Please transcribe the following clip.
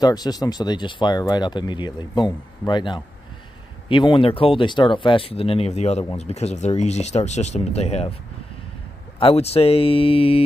Start system, so they just fire right up immediately. Boom, right now. Even when they're cold, they start up faster than any of the other ones because of their easy start system that they have. I would say